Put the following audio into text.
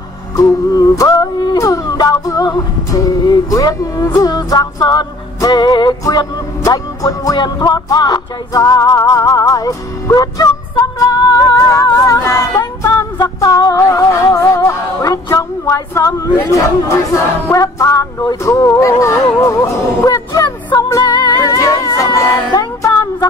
Cùng với Hưng Đạo Vương, thề quyết giữ giang sơn, thề quyết đánh quân Nguyên thoát hoan chạy dài, quyết chống xâm lăng, đánh tan giặc Tàu, quyết chống ngoại xâm, quét tan nỗi thù, quyết chiến sông lên, đánh tan giặc.